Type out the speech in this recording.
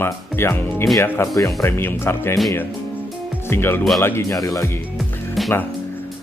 Yang ini ya, kartu yang premium cardnya ini ya. Tinggal dua lagi, nyari lagi. Nah,